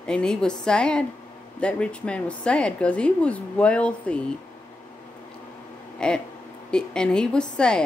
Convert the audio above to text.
And he was sad. That rich man was sad because he was wealthy. And he was sad.